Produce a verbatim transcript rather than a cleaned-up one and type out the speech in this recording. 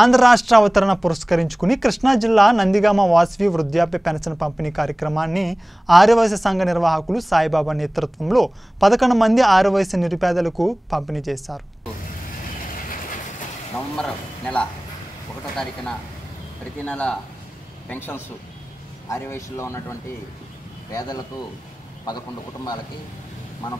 ఆంధ్ర రాష్ట్ర అవతరణ పురస్కరించుకుని కృష్ణా జిల్లా నందిగామ వాసవి వృద్ధాప్య పెన్షన్ పంపిణీ కార్యక్రమాన్ని ఆర్యవైశ్య సంఘ నిర్వాహకులు సాయిబాబా నేతృత్వంలో పదకొండు మంది ఆర్యవైశ్య నిరుపేదలకు పంపిణీ చేశారు. నవంబర్ నెల ఒకటో తారీఖున ప్రతి నెల పెన్షన్స్ ఆర్యవైశ్యుల్లో ఉన్నటువంటి పేదలకు పదకొండు కుటుంబాలకి మనం.